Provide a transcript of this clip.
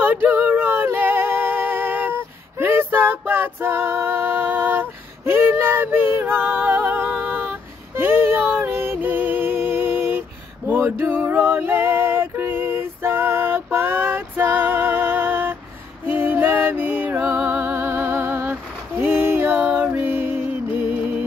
Dúró lé Kristi àpáta, ilé mìíràn iyanrìn ni. Mo dúró lé Kristi àpáta, ilé mìíràn iyanrìn ni.